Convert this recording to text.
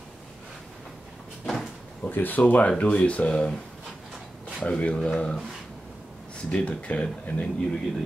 Okay, so what I do is I will sedate the cat and then irrigate the